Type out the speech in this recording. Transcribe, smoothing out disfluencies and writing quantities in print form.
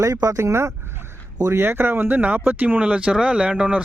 விலை பார்த்தீங்கன்னா ஒரு ஏக்கரா வந்து 43 லட்ச ரூபா லேண்ட் ஓனர்.